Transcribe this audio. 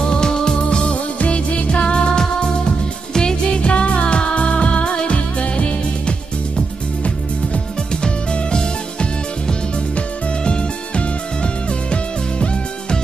जय जयकार, जय जयकार करे।